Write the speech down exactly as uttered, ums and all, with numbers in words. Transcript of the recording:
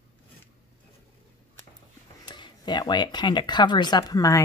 That way it kind of covers up my